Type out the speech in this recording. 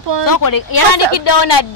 Yatandikiddewo naddi.